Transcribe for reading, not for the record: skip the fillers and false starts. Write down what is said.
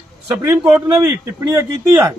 Supreme court ने B टिप्पणी कीती ऐ।